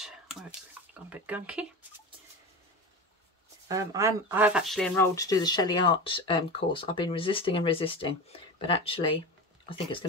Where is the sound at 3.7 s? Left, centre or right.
Centre.